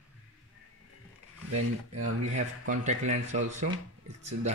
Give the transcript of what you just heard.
Then we have contact lens also. It's the